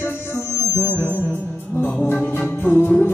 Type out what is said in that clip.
സുന്ദരം. മൗനം.